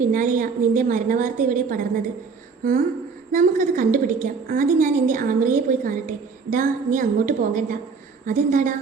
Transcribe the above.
പിന്നാലെയാ നിന്റെ മരണവാർത്ത ഇവിടെ പടർന്നത്. ആ, നമുക്കത് കണ്ടുപിടിക്കാം. ആദ്യം ഞാൻ എന്റെ ആമിറയെ പോയി കാണട്ടെ. ഡാ, നീ അങ്ങോട്ട് പോകണ്ട. അതെന്താടാ?